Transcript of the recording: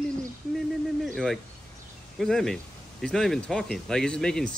You're like, what does that mean? He's not even talking. Like, he's just making